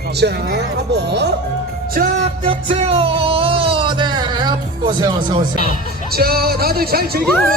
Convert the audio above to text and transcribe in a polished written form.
자, 한번. 자, 안녕하세요. 네, 오세요, 어서 오세요. 자, 다들 잘 즐기고.